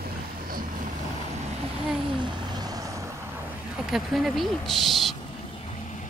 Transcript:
Hi. Takapuna Beach.